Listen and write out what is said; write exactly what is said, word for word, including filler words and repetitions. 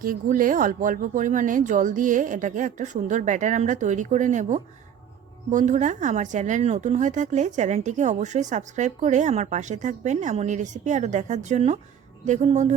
গুলে অল্প অল্প পরিমাণে জল দিয়ে এটাকে একটা সুন্দর ব্যাটার আমরা তৈরি করে নেব। বন্ধুরা, আমার চ্যানেলে নতুন হয়ে থাকলে চ্যানেলটিকে অবশ্যই সাবস্ক্রাইব করে আমার পাশে থাকবেন এমনই রেসিপি আরও দেখার জন্য। দেখুন বন্ধু।